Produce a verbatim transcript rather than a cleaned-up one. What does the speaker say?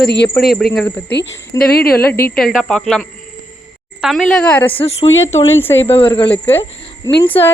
எப்படி அப்படிங்கிறத பற்றி இந்த வீடியோவில் டீட்டெயில்டாக பார்க்கலாம். தமிழக அரசு சுய தொழில் செய்பவர்களுக்கு மின்சார.